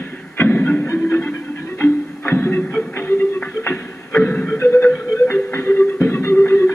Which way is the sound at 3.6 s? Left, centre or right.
Left.